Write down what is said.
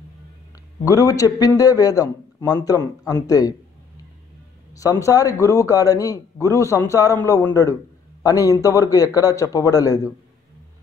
గురువు చెప్పిందే వేదం, మంత్రం అంతే. సంసారి గురువు కాడని, గురువు సంసారంలో ఉండడు అని ఇంతవరకు ఎక్కడా చెప్పబడలేదు.